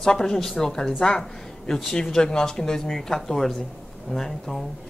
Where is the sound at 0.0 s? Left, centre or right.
Centre.